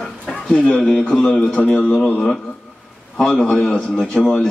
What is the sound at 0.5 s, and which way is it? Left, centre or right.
Speech, left.